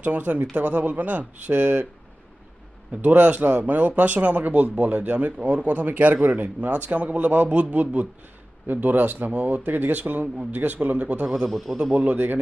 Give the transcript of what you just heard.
মানুষ মিথ্যা কথা বলবে না। সে দৌড়ে আসলাম, মানে ও প্রায় সময় আমাকে বলে যে আমি ওর কথা আমি কেয়ার করে নিই, মানে আজকে আমাকে বললো বাবা ভূত ভূত ভূত, দৌড়ে আসলাম। ওর থেকে জিজ্ঞেস করলাম যে কোথায় কোথায় ভূত, ও তো বললো যে এখানে।